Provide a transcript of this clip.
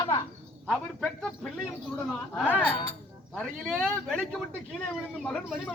அவர் பெற்ற பிள்ளையும் குருடனா? தரையிலே வெளிக்கு விட்டு கீழே விழுந்து மகன் மணி.